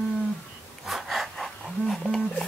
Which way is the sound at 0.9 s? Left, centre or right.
Centre.